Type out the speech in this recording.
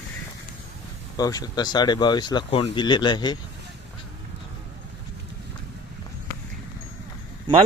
पाहू शकता, 22.5ला खोंड दिलेलं आहे.